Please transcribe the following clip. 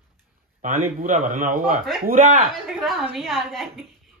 पानी पूरा भरना हुआ, पूरा। हमें लग रहा हम ही हार जाएंगे।